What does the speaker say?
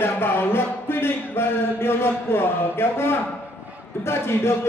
Đảm bảo luật quy định và điều luật của kéo co, chúng ta chỉ được.